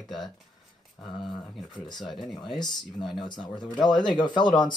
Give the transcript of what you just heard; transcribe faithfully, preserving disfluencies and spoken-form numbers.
That. Uh, I'm going to put it aside anyways, even though I know it's not worth over a dollar. There you go, Feladon.